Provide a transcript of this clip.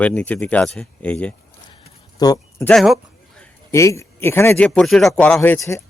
এর নিচের দিকে আছে এই যে। তো যাই হোক, এই এখানে যে পরিচর্যা করা হয়েছে।